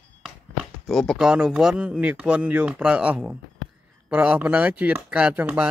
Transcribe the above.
ឧបករណ៍នៅវ័ននាគពន្ធយើងប្រើអស់បងប្រើអស់ប៉ុណ្ណឹងហើយជាតិកើតចង់បាន។